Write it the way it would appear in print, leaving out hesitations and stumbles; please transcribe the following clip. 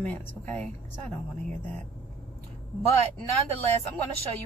Okay, because I don't want to hear that. But nonetheless, I'm going to show you.